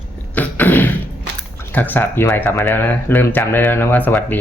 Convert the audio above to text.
ทักษะปีใหม่กลับมาแล้วนะ เริ่มจำได้แล้วนะว่าสวัสดี